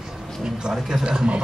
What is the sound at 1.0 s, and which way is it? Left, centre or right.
Speech, right.